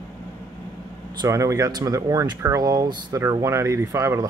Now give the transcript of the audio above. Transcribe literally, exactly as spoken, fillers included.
So I know we got some of the orange parallels that are one out of eighty-five out of the